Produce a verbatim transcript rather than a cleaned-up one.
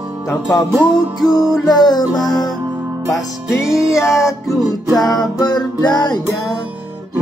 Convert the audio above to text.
Tanpamu ku lemah, pasti aku tak berdaya.